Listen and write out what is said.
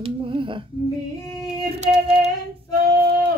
Mi Redentor.